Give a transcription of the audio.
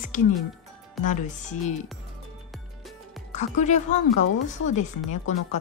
好きになるし、隠れファンが多そうですね、この方。